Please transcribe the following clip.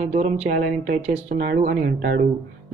దూరం చేయాలని ట్రై చేస్తున్నాడు అని అంటాడు.